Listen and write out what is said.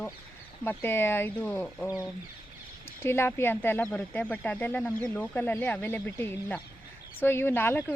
ಮತ್ತು ಇದು ಟಿಲಾಪಿ ಅಂತ ಎಲ್ಲ ಬರುತ್ತೆ. ಬಟ್ ಅದೆಲ್ಲ ನಮಗೆ ಲೋಕಲಲ್ಲಿ ಅವೈಲಬಿಲಿಟಿ ಇಲ್ಲ. ಸೊ ಇವು ನಾಲ್ಕು.